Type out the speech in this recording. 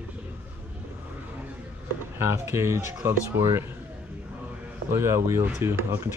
Half cage, Clubsport. Look at that wheel too.